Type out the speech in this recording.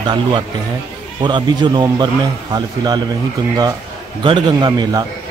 श्रद्धालु आते हैं। और अभी जो नवंबर में हाल फिलहाल में ही गढ़ गंगा मेला।